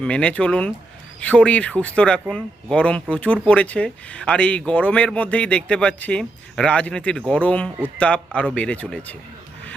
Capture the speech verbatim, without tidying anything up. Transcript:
মেনে চলুন, শরীর সুস্থ রাখুন। গরম প্রচুর পড়েছে, আর এই গরমের মধ্যেই দেখতে পাচ্ছি রাজনীতির গরম উত্তাপ আরও বেড়ে চলেছে।